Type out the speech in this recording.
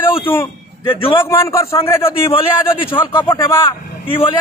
ଦଉଛୁ ଯେ ଯୁବକମାନଙ୍କର ସାଙ୍ଗରେ ଯଦି ଇ ଭଳିଆ ଯଦି ଛଲ କପଟ ହେବା, ଇ ଭଳିଆ।